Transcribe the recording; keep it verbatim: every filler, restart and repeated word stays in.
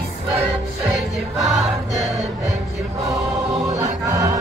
Wisłę, przejdzie Wartę, będzie Polakami.